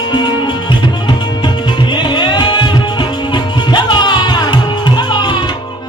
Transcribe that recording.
એ.